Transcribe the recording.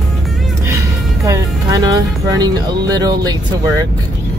Kind of running a little late to work.